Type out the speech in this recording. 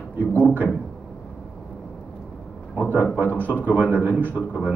И гурками. Вот так. Поэтому что такое война для них, что такое война